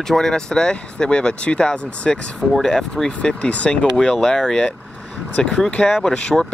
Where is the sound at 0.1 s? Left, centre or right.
Centre.